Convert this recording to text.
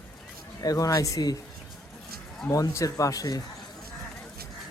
এখন আইছি মঞ্চের পাশে।